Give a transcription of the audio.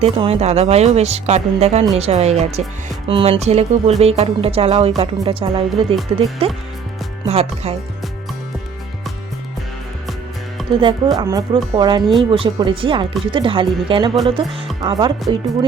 তোমার দাদাভাইও বেশ কার্টুন দেখার নেশা হয়ে গেছে, মানে ছেলেকেও বলবে এই কার্টুনটা চালাও, ওই কার্টুনটা চালাও, এগুলো দেখতে দেখতে ভাত খায়। তো দেখো আমরা পুরো কড়া নিয়েই বসে পড়েছি, আর কিছু তো ঢালিনি। কেন বলো তো, আবার ওইটুকুনি।